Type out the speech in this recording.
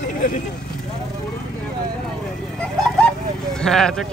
ہے تے۔